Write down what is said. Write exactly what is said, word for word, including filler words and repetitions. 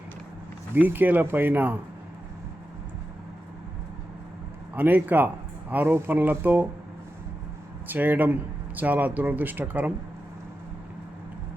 బీకేల పైన అనేక ఆరోపణలతో చేయడం చాలా దురదృష్టకరం.